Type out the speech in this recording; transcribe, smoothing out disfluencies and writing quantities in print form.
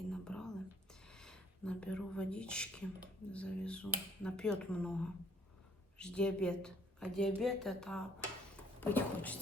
Набрали. Наберу водички, завезу. Напьет много. Ж диабет. А диабет — это пить хочется.